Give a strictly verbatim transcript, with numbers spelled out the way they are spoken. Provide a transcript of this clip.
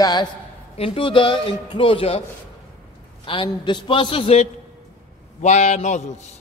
Gas into the enclosure and disperses it via nozzles.